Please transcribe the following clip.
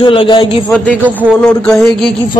जो लगाएगी फतेह को फोन और कहेगी कि।